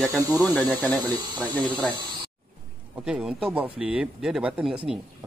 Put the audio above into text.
Dia akan turun dan dia akan naik balik. Alright, jom kita try. Okey, untuk buat flip, dia ada button dekat sini.